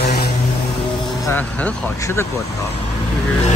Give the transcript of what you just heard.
很好吃的粿条，就是。